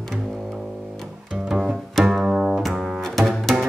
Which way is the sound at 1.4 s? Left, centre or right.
Centre.